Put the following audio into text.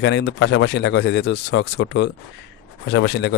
এখানে কিন্তু পাশাপাশি লেখা হয়েছে, যেহেতু ছক ছোট পাশাপাশি লেখা।